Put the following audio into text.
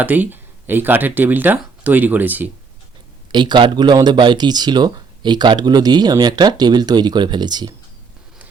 হাতেই এই কাঠের টেবিলটা তৈরি করেছি। এই কাঠগুলো আমাদের বাড়িতেই ছিল, এই কাঠগুলো দিয়েই আমি একটা টেবিল তৈরি করে ফেলেছি।